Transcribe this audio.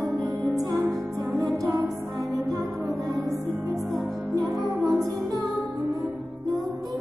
Me down, down a dark slimy path where lie secrets that never want to know. No.